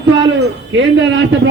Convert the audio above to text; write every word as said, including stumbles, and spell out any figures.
ప్రభుత్వాలు, కేంద్ర రాష్ట్ర.